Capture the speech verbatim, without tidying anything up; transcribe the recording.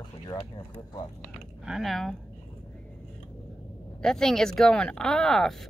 You're out here in flip-flops. I know. That thing is going off.